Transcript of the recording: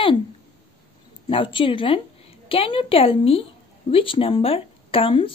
10. Now children, can you tell me which number comes